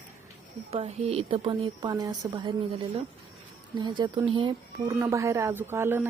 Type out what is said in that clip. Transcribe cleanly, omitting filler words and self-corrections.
हे इथं पण एक पान आहे असं बाहेर निघालेलं आणि ह्याच्यातून हे पूर्ण बाहेर अजून आलं नाही.